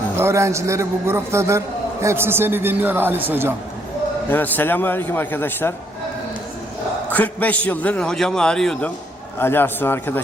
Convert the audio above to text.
Öğrencileri bu gruptadır. Hepsi seni dinliyor Halis Hocam. Evet, selamünaleyküm arkadaşlar. 45 yıldır hocamı arıyordum. Ali Arslan arkadaş.